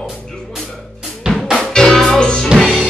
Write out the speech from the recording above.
Just one time. How sweet.